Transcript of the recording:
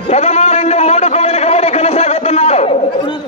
ప్రథమ 2 3కు వెనుకబడి కొనసాగుతున్నారు.